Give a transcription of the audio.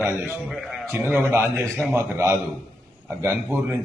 On చేసినాం. చిన్నది ఒకటి ఆన్ చేసినా మాకు రాదు. ఆ గన్పూర్ నుంచి.